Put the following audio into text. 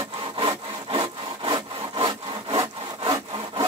(no speech)